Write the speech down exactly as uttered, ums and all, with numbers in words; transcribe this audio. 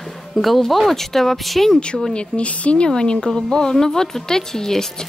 Голубого что-то вообще ничего нет. Ни синего, ни голубого. Ну вот, вот эти есть.